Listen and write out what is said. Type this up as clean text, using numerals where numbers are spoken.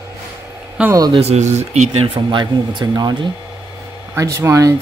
Hello, this is Ethan from Lycamobile Technology. I just wanted